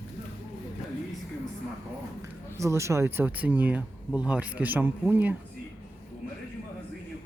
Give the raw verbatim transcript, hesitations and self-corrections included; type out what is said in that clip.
Залишаються в ціні болгарські шампуні.